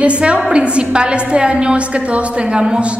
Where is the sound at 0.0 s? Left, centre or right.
Right.